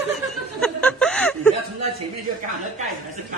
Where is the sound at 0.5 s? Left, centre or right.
Centre.